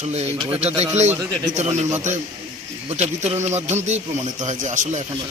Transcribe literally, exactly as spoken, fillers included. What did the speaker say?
আসলে এই বইটা দেখলেই বিতরণের মাধ্যমে বইটা বিতরণের মাধ্যম দিয়েই প্রমাণিত হয় যে আসলে এখন।